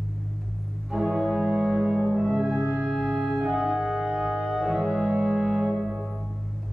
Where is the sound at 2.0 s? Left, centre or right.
Centre.